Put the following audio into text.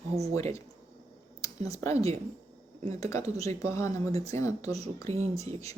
говорять. Насправді, не така тут вже й погана медицина, тож українці, якщо